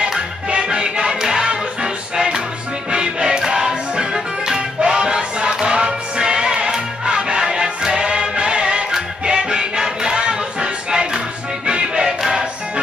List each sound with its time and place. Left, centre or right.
0.6 s music: right